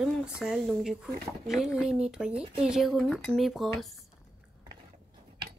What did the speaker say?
Vraiment sale, donc du coup, je l'ai nettoyé et j'ai remis mes brosses.